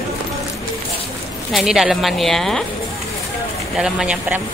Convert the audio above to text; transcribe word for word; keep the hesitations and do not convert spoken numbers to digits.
Nah, ini daleman ya. Dalemannya perempuan.